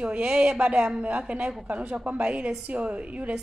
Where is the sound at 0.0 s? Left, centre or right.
Right.